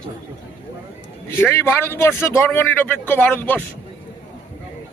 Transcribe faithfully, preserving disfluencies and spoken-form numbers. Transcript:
সেই ভারতবর্ষ ধর্মনিরপেক্ষ ভারতবর্ষ।